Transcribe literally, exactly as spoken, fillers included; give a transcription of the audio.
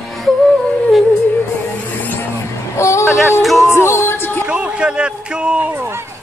Colette, cours! Cours, Colette, cours!